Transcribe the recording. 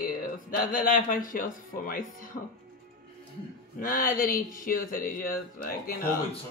That's the life I chose for myself. No, I didn't choose it. It's just like, you know.